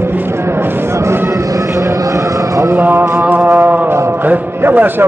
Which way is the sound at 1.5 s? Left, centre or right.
Right.